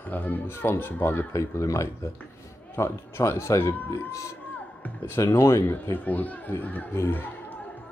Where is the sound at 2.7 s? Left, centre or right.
Left.